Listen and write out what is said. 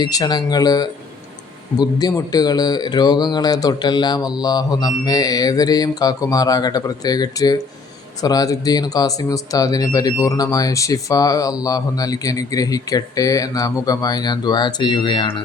പരീക്ഷണങ്ങൾ, ബുദ്ധിമുട്ടുകൾ, രോഗങ്ങളെ തൊട്ടെല്ലാം അള്ളാഹു നമ്മെ ഏവരെയും കാക്കുമാറാകട്ടെ. പ്രത്യേകിച്ച് സിറാജുദ്ദീൻ ഖാസിമി ഉസ്താദിന് പരിപൂർണമായ ഷിഫാ അള്ളാഹു നൽകി അനുഗ്രഹിക്കട്ടെ എന്നാമുഖമായി ഞാൻ ദുആ ചെയ്യുകയാണ്.